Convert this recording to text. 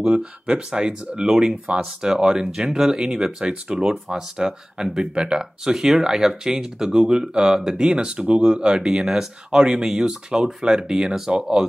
Google websites loading faster, or in general any websites to load faster and bit better. So here I have changed the DNS to Google DNS, or you may use Cloudflare DNS also.